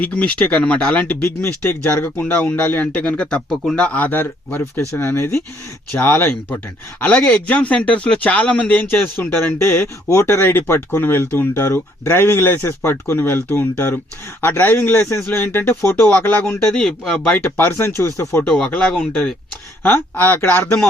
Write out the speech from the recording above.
Big mistake అనమాట. అలాంటి big mistake జరగకుండా ఉండాలి అంటే కనుక తప్పకుండా ఆధార్ వెరిఫికేషన్ అనేది చాలా ఇంపార్టెంట్. అలాగే ఎగ్జామ్ సెంటర్స్లో చాలా మంది ఏం చేస్తుంటారంటే ఓటర్ ఐడి పట్టుకొని వెళ్తూ ఉంటారు, డ్రైవింగ్ లైసెన్స్ పట్టుకొని వెళ్తూ ఉంటారు. ఆ డ్రైవింగ్ లైసెన్స్లో ఏంటంటే ఫోటో ఒకలాగా ఉంటుంది, బయట పర్సన్ చూస్తే ఫోటో ఒకలాగా ఉంటుంది. అక్కడ అర్థం.